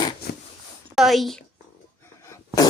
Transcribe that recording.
Ай.